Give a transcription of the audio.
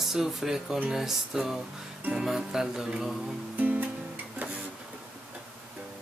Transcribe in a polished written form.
Sufre con esto, me mata el dolor.